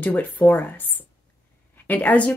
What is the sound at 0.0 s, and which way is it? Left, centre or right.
Speech, left.